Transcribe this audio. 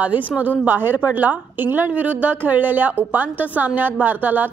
22मधून बाहेर पडला. इंग्लंड विरुद्ध खेळलेल्या उपांत्य सामन्यात भारताला.